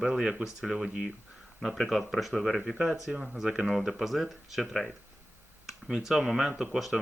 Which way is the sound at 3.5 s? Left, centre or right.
Centre.